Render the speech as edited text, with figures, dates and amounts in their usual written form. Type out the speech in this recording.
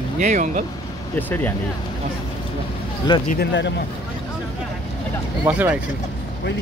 यहीँ हो अङ्कल। यसरी हामी ल जितेन दाइ र म बसै भयो एकछिन।